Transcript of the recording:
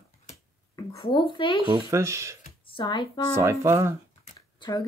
Qwilfish. Qwilfish. Scyther. Scyther.